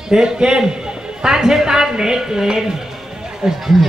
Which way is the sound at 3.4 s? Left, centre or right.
Right.